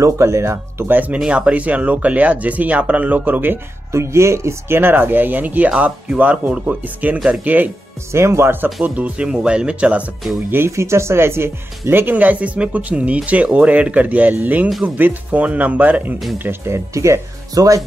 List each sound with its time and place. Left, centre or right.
0.0 s speech: right
0.8 s speech: right
1.1 s speech: centre
3.9 s speech: right
8.1 s speech: right
8.8 s speech: right
10.7 s speech: right
16.6 s speech: right
17.6 s speech: right